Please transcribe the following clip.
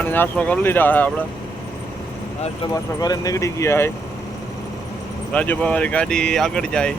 નાસ્તો કરી લીધા છે આપણે. નાસ્તો બાસ્તો કરીને નીકળી ગયા છે. રાજુભાઈ વાળી ગાડી આગળ જાય.